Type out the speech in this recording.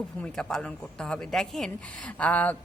ভূমিকা পালন করতে হবে। দেখেন,